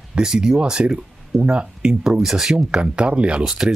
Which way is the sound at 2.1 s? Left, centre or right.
Centre.